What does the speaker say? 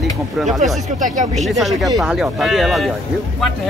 Ali comprando ali, ó. Francisco, tá aqui, o bichinho Eu nem sabia que ela tava ali, ó. Tá ali ela ali, ó, viu?